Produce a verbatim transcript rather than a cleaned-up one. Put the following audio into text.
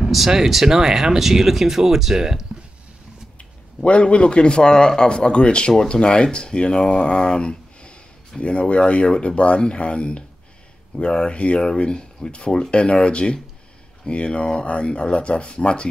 So tonight, how much are you looking forward to it? Well, we're looking for a, a, a great show tonight. You know, um, you know, we are here with the band and we are here with, with full energy, you know, and a lot of material.